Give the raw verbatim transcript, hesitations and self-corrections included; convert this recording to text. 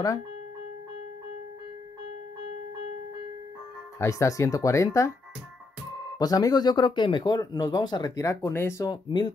Ahí está, ciento cuarenta. Pues amigos, yo creo que mejor nos vamos a retirar con eso. Mil.